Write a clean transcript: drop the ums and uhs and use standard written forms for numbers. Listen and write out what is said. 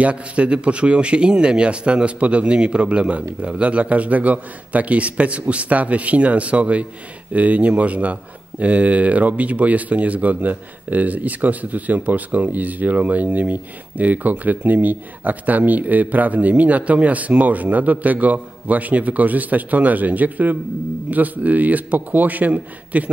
Jak wtedy poczują się inne miasta, no, z podobnymi problemami, prawda? Dla każdego takiej specustawy finansowej nie można robić, bo jest to niezgodne i z Konstytucją Polską, i z wieloma innymi konkretnymi aktami prawnymi. Natomiast można do tego właśnie wykorzystać to narzędzie, które jest pokłosiem tych